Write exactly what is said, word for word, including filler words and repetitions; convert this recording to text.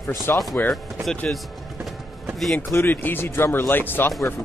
For software, such as the included EZdrummer Lite software from